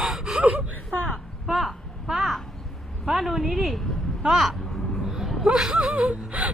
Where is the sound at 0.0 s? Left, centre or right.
Centre.